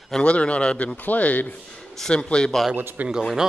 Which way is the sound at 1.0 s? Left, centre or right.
Left.